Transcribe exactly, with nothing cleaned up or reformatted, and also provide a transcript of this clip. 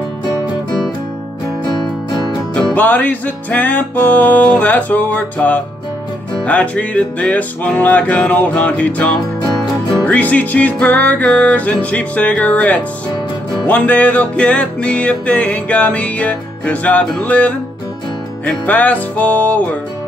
The body's a temple, that's what we're taught. I treated this one like an old honky-tonk. Greasy cheeseburgers and cheap cigarettes. One day they'll get me if they ain't got me yet, 'cause I've been living and fast forward.